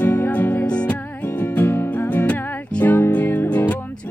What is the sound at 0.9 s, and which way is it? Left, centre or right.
Music, left.